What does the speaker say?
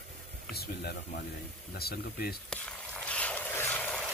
बिस्मिल्लाहिर्रहमानिर्रहीम। लहसुन का पेस्ट।